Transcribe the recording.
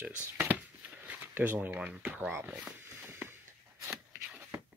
There's only one problem.